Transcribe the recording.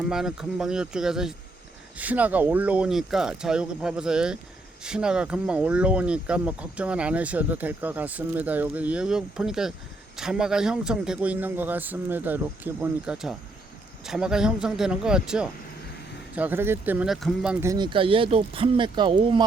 자마는 금방 이쪽에서 신화가 올라오니까, 자, 여기 봐보세요. 신화가 금방 올라오니까 뭐 걱정은 안 하셔도 될 것 같습니다. 여기 보니까 자마가 형성되고 있는 것 같습니다. 이렇게 보니까 자, 자마가 형성되는 것 같죠? 자, 그렇기 때문에 금방 되니까 얘도 판매가 5만.